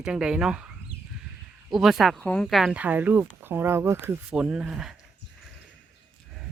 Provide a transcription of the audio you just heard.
จังใดเนาะ อุปสรรคของการถ่ายรูปของเราก็คือฝนนะคะ